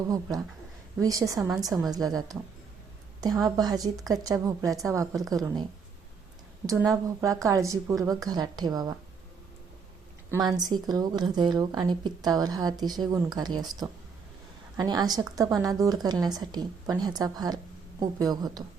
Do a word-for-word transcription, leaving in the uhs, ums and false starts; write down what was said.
भोपळा विष समान समजला जातो, तेव्हा भाजीत कच्च्या भोपळ्याचा वापर करू नये. जुना भोपळा काळजीपूर्वक घरात ठेवावा. मानसिक रोग, हृदयरोग आणि पित्तावर हा अतिशय गुणकारी असतो आणि अशक्तपणा दूर करण्यासाठी पण ह्याचा फार उपयोग होतो.